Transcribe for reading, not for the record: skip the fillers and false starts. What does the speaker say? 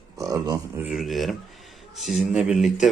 Pardon, özür dilerim. Sizinle birlikte.